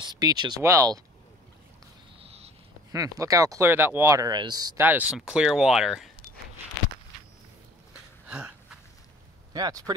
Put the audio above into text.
Beach as well. Look how clear that water is. That is some clear water. Yeah, it's pretty.